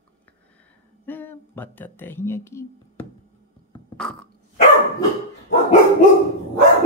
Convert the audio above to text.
É, bater a terrinha aqui.